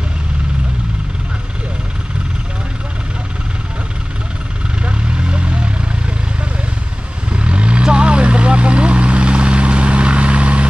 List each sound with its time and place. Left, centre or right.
4.8 s vehicle: right
7.3 s vehicle: right